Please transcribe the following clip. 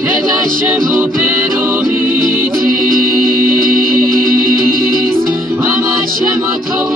დედა ჩემო ფერო მიწის, მამა ჩემო.